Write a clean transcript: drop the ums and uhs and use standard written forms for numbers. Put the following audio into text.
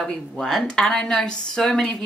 We weren't. And I know so many of you